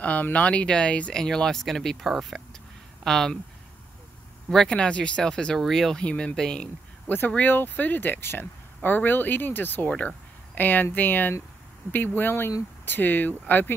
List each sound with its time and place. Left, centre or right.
0.0 s speech: left
1.1 s speech: centre
4.6 s speech: centre
5.9 s speech: centre
7.1 s speech: left
9.8 s speech: left